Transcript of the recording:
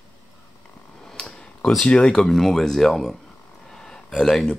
Considérée comme une mauvaise herbe, elle a une